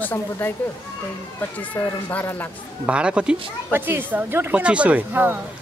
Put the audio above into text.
समुदायको त्यही 2500 रुम भाडा लाग्छ। भाडा कति? 2500। 2500।